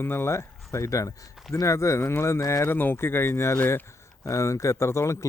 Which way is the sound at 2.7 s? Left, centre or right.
Left.